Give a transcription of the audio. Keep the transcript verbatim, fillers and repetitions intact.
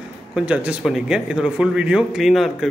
கொஞ்சம் அட்ஜஸ்ட் பண்ணிக்கங்க. இதோட ஃபுல் வீடியோ க்ளீனாக இருக்க.